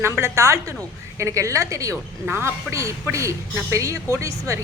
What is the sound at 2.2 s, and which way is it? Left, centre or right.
Speech, right.